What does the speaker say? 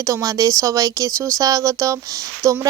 তোমাদের সবাইকে সুস্বাগতম। তোমরা।